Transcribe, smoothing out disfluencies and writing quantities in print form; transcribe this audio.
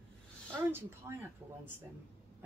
Orange and pineapple ones then.